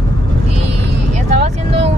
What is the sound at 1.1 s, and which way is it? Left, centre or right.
Vehicle, right.